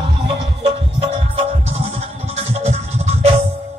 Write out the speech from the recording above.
(no speech)